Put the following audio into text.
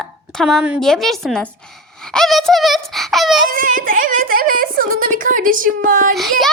Tamam diyebilirsiniz. Evet. Evet. Sonunda bir kardeşim var.